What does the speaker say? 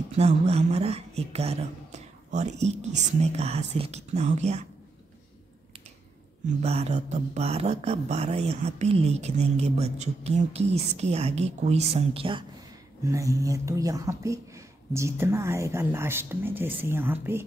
कितना हुआ हमारा 11 और एक इसमें का हासिल कितना हो गया 12। तो 12 का 12 यहाँ पे लिख देंगे बच्चों, क्योंकि इसके आगे कोई संख्या नहीं है। तो यहाँ पे जितना आएगा लास्ट में, जैसे यहाँ पे।